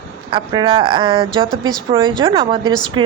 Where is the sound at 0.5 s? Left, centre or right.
Centre.